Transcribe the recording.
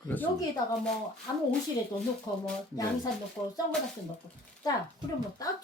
그렇습니다. 여기에다가 뭐 아무 옷이라도 넣고 뭐 양산 넣고 선글라스 넣고 딱 그러면 딱.